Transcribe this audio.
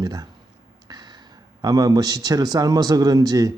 아마 뭐 시체를 삶아서 그런지.